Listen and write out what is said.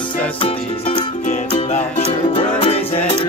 Necessities. Forget about your worries and your